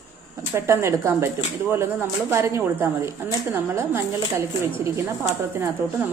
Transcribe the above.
പെട്ടെന്ന് എടുക്കാൻ പറ്റും. ഇതുപോലൊന്ന് നമ്മൾ വരഞ്ഞു കൊടുത്താൽ മതി. എന്നിട്ട് നമ്മൾ മഞ്ഞൾ കലക്കി വെച്ചിരിക്കുന്ന പാത്രത്തിനകത്തോട്ട്.